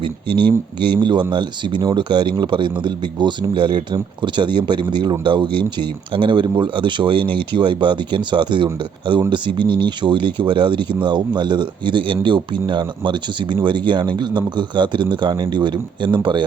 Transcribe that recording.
ഇനിയും ഗെയിമിൽ വന്നാൽ സിബിനോട് കാര്യങ്ങൾ പറയുന്നതിൽ ബിഗ് ബോസിനും ലാലേട്ടനും കുറച്ചധികം പരിമിതികൾ ഉണ്ടാവുകയും ചെയ്യും. അങ്ങനെ വരുമ്പോൾ അത് ഷോയെ നെഗറ്റീവായി ബാധിക്കാൻ സാധ്യതയുണ്ട്. അതുകൊണ്ട് സിബിൻ ഇനി ഷോയിലേക്ക് വരാതിരിക്കുന്നതാവും നല്ലത്. ഇത് എന്റെ ഒപ്പീനിയനാണ്. മറിച്ച് സിബിൻ വരികയാണെങ്കിൽ നമുക്ക് കാത്തിരുന്ന് കാണേണ്ടി വരും എന്നും പറയാം.